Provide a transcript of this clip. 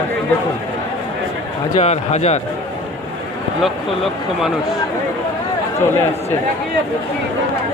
দেখুন, হাজার হাজার লক্ষ লক্ষ মানুষ চলে আসছে।